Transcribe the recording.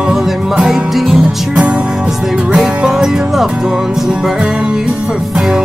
They might deem it true as they rape all your loved ones and burn you for fuel.